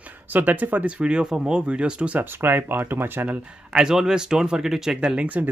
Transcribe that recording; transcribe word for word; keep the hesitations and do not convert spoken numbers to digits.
So that's it for this video. For more videos, do subscribe uh, to my channel. As always, don't forget to check the links in